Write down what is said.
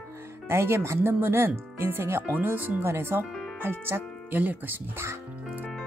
나에게 맞는 문은 인생의 어느 순간에서 활짝 열릴 것입니다.